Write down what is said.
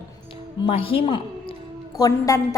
మహిమ. కొండంత.